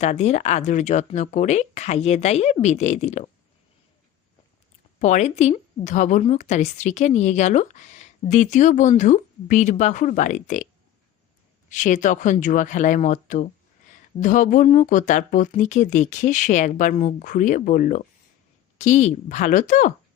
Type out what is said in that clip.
তাদের আদর যত্ন করে খাইয়ে দাইয়ে বিদায় দিল। পরের দিন ধবলমুখ তার স্ত্রীকে নিয়ে গেল দ্বিতীয় বন্ধু বীরবাহুর বাড়িতে। সে তখন জুয়া খেলায় মত্ত। ধবলমুখ ও তার পত্নীকে দেখে সে একবার মুখ ঘুরিয়ে বলল, কি ভালো তো?